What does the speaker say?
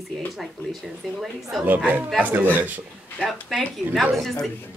Like Felicia and Single Ladies. So I love that. I still love that show. Thank you. That was just.